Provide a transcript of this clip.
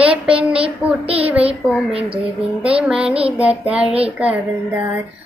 பெண்ணை பூட்டி வைப்போம் என்று விந்தை மனிதர் தழை கவிழ்ந்தார்.